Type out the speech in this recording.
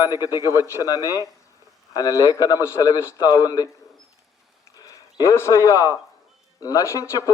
దిగి వచ్చునని ఆయన లేఖనము సెలవిస్తా ఉంది. యేసయ్య నశించిపో.